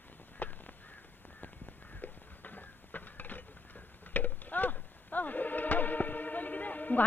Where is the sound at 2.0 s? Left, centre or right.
Left.